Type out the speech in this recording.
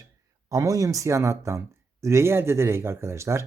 Amonyum siyanattan üreyi elde ederek arkadaşlar.